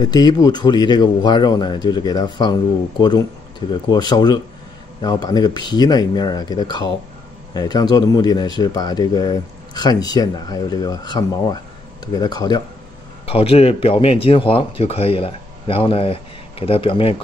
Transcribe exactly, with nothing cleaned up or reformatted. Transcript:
第一步处理这个五花肉呢，就是给它放入锅中，这个锅烧热，然后把那个皮那一面啊给它烤。哎，这样做的目的呢是把这个汗腺呢，还有这个汗毛啊，都给它烤掉，烤至表面金黄就可以了。然后呢，给它表面。